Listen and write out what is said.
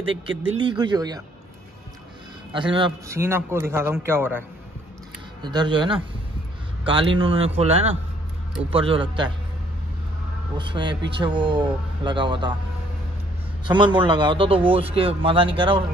देख के दिल ही खुश हो गया। असल में आप सीन आपको दिखाता हूँ क्या हो रहा है। इधर जो है ना कालीन उन्होंने खोला है ना, ऊपर जो लगता है उसमें पीछे वो लगा हुआ था, समन बोर्ड लगा हुआ था, तो वो उसके मज़ा नहीं करा। और।